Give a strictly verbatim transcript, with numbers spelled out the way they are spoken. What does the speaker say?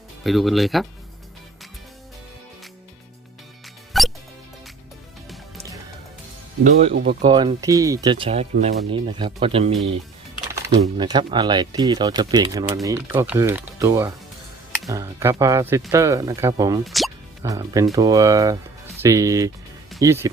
ไปดูกันเลยครับ โดยอุปกรณ์ที่จะใช้กันในวันนี้นะครับ ก็จะมี หนึ่งนะครับอะไรที่เราจะเปลี่ยนกันวันนี้ก็คือตัว capacitor นะครับผม เป็นตัว C ยี่สิบ